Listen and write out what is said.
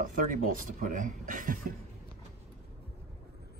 30 bolts to put in.